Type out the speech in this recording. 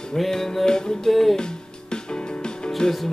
Raining every day, just an